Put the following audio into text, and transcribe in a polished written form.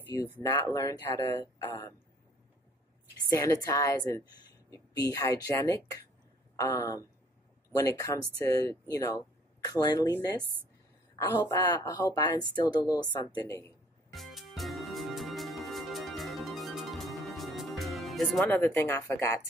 If you've not learned how to sanitize and be hygienic when it comes to, you know, cleanliness, I hope I instilled a little something in you. There's one other thing I forgot.